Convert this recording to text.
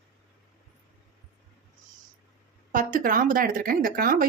10 கிராம்பு தான் எடுத்திருக்கேன். இந்த கிராம்பை